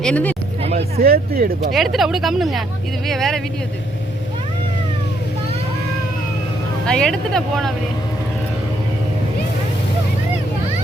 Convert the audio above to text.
என்னது? நம்மளை சேர்த்து எடுப்பா. எடுத்துட்டு விடு, கம்னுங்க. இது வேற வீடியோ இது. நான் எடுத்துட்டேன் போன அப்படி.